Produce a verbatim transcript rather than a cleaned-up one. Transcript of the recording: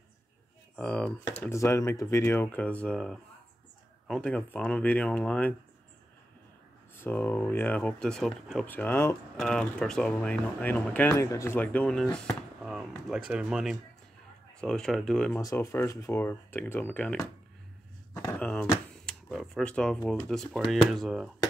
Um, I decided to make the video 'cause uh, I don't think I found a video online. So yeah, I hope this help, helps you out. Um, first off, I ain't no, I ain't no mechanic. I just like doing this. Um, like saving money. So I always try to do it myself first before taking it to a mechanic. Um, but first off, well, this part here is a